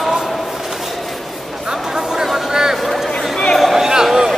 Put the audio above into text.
남북 한 번에 가도 돼. 오른쪽.